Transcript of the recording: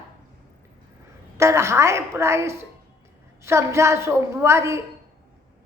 तर हाय प्राईस समजा सोमवारी.